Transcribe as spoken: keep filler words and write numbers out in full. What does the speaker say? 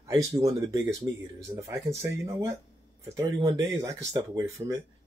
I used to be one of the biggest meat eaters. And if I can say, you know what, for thirty-one days, I could step away from it.